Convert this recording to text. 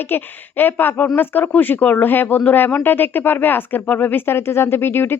Performance করে খুশি করলো। হ্যাঁ বন্ধুরা, এমনটাই দেখতে পারবে আজকের পর্বে। বিস্তারিত জানতে ভিডিওটি।